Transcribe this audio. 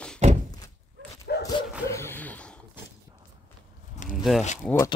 Да, вот.